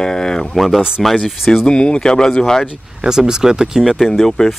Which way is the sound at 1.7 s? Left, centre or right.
Left.